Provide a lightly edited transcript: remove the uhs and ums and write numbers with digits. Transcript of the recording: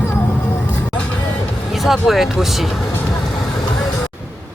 이사부의 도시.